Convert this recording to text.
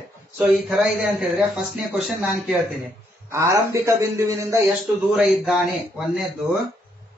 So ಈ ತರ ಇದೆ ಅಂತ ಹೇಳಿದ್ರೆ ಫಸ್ಟ್ನೇ ಕ್ವಶನ್ ನಾನು ಕೇಳ್ತೀನಿ, ಆರಂಭಿಕ ಬಿಂದುವಿನಿಂದ ಎಷ್ಟು ದೂರ ಇದ್ದಾನೆ ಒಂದನೇದ್ದು.